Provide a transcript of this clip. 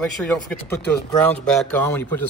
Make sure you don't forget to put those grounds back on when you put this